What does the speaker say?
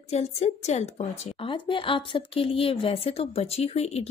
जल्द से जल्द पहुंचे। आज मैं आप सबके लिए वैसे तो बची हुई इडली।